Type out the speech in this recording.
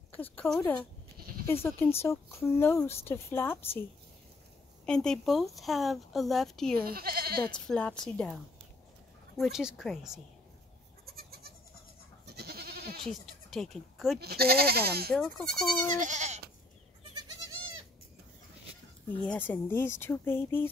Because Coda is looking so close to Flopsy. And they both have a left ear that's flopsy down, which is crazy. And she's taking good care of that umbilical cord. Yes, and these two babies.